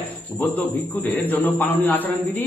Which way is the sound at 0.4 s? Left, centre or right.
Left.